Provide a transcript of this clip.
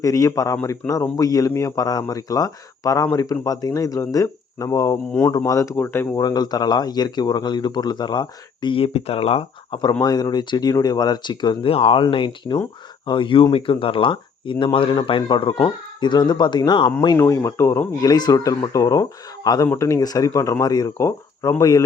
பெரிய பராமரிப்புனா ரொம்ப எளிமையாக பராமரிக்கலாம். பராமரிப்புன்னு பார்த்தீங்கன்னா இதில் வந்து நம்ம 3 மாதத்துக்கு ஒரு டைம் உரங்கள் தரலாம். இயற்கை உரங்கள், இடுபொருள் தரலாம், டிஏபி தரலாம். அப்புறமா இதனுடைய செடியினுடைய வளர்ச்சிக்கு வந்து ஆல் 19ம் ஹியூமிக்கும் தரலாம். இந்த மாதிரியான பயன்பாடு இருக்கும். இதில் வந்து பார்த்திங்கன்னா அம்மை நோய் மட்டும் வரும், இலை சுருட்டல் மட்டும் வரும். அதை மட்டும் நீங்கள் சரி பண்ணுற மாதிரி இருக்கும். ரொம்ப.